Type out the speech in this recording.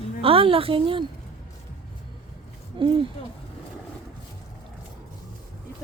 Ah, laki niyan.